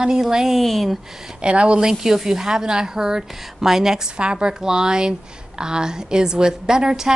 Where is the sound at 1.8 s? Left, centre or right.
Centre.